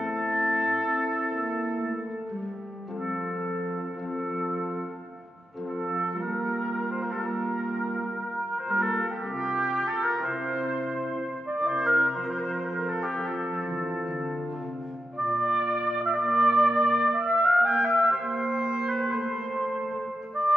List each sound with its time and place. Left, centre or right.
0.0 s music: centre
5.9 s trumpet: centre
9.5 s music: centre
10.5 s brass instrument: centre
11.5 s trumpet: centre
12.8 s music: centre
15.1 s trumpet: centre
17.6 s music: centre